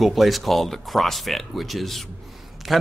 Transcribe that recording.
Cool place called CrossFit, which is kind